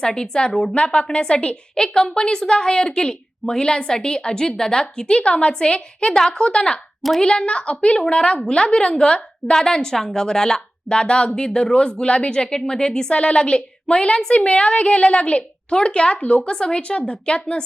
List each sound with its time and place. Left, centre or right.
0.0 s a woman's voice: centre
16.8 s a woman's voice: left